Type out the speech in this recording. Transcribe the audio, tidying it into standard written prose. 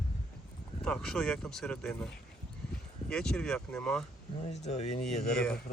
Так, що, як там середина? Є черв'як, нема? Ну ось да, він є. Зараз.